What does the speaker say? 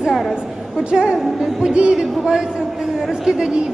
Зараз. Хоча події відбуваються розкидані.